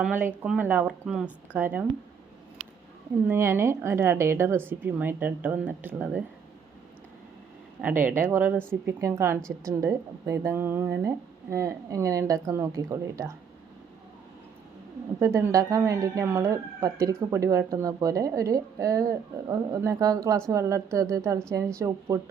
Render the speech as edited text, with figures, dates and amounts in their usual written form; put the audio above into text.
അസ്സലാമലൈക്കും, എല്ലാവർക്കും നമസ്കാരം. ഇന്ന് ഞാൻ ഒരടയുടെ റെസിപ്പിയുമായിട്ടാണ് വന്നിട്ടുള്ളത്. അടയുടെ കുറേ റെസിപ്പിയൊക്കെ ഞാൻ കാണിച്ചിട്ടുണ്ട്. അപ്പോൾ ഇതങ്ങനെ എങ്ങനെ ഉണ്ടാക്കാൻ നോക്കിക്കോളൂ കേട്ടോ. അപ്പോൾ ഇതുണ്ടാക്കാൻ വേണ്ടിയിട്ട് നമ്മൾ പത്തിരിക്ക് പൊടി വാട്ടുന്ന പോലെ ഒരു 1.25 ഗ്ലാസ് വെള്ളം എടുത്ത് അത് തിളച്ചതിന് ശേഷം ഉപ്പിട്ട്.